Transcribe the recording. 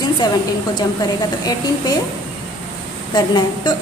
17 को जंप करेगा, तो 18 पे करना है। तो।